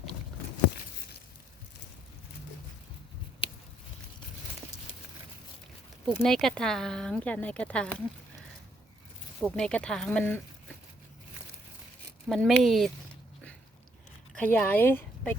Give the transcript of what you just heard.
ปลูกในกระถางจ้ะในกระถาง ปลูกในกระถางมันไม่ ขยายไป